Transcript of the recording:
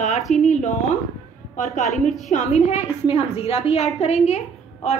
दालचीनी, लौंग और काली मिर्च शामिल है। इसमें हम ज़ीरा भी ऐड करेंगे और।